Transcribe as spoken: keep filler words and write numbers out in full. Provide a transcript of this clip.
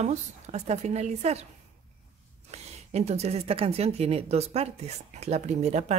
Hasta finalizar. Entonces esta canción tiene dos partes. La primera parte